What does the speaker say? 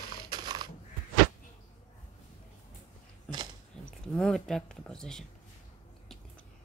And move it back to the position.